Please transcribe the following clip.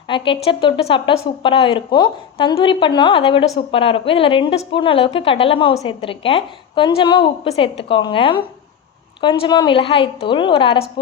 Ketchup தொட்டு சாப்பிட்டா சூப்பராக இருக்கும். தந்தூரி பண்ணால் அதை விட சூப்பராக இருக்கும். இதில் 2 ஸ்பூன் அளவுக்கு கடலை மாவு சேர்த்துருக்கேன். கொஞ்சமாக உப்பு சேர்த்துக்கோங்க. கொஞ்சமாக மிளகாய்த்தூள் ஒரு அரை ஸ்பூன்.